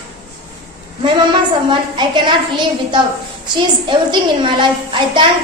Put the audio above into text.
My mama is someone I cannot live without. She is everything in my life. I thank